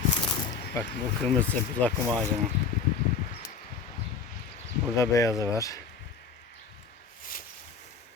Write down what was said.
Bak bu kırmızı bu zakkum ağacının. Burada beyazı var.